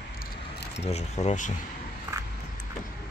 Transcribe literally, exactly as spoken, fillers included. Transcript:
Дуже хороший.